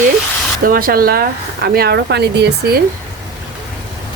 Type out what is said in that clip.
তো মাশাআল্লাহ আমি আরও পানি দিয়েছি।